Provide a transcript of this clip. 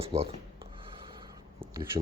Склад. Якщо